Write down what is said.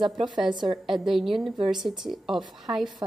A professor at the University of Haifa.